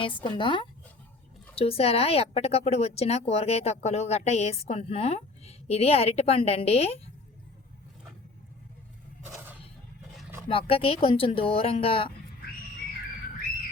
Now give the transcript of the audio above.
వేసుకుందాం. చూసారా, ఎప్పటికప్పుడు వచ్చిన కూరగాయ తొక్కలు గట్రా వేసుకుంటున్నాం. ఇది అరటిపండు అండి. మొక్కకి కొంచెం దూరంగా.